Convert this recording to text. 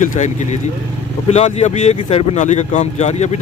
था इनके लिए जी। तो फिलहाल जी अभी एक ही साइड पर नाली का काम जारी है। अभी।